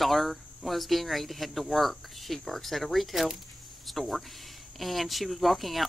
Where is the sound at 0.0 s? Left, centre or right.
Centre.